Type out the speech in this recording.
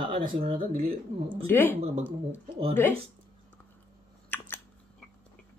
Na siguro na to dili Di. Bago Di.